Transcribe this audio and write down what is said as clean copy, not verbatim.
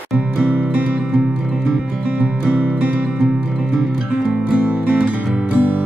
(no speech)